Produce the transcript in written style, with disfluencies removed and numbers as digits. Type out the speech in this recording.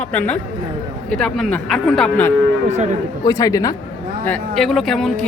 আপনার না? এটা আপনার না? আর কোনটা আপনার? ওই সাইডে না? হ্যাঁ, এগুলো কেমন কি?